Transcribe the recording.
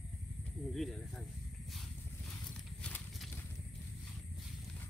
用对点来看看。